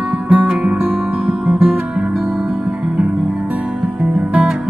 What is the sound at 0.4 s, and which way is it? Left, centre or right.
Music, right.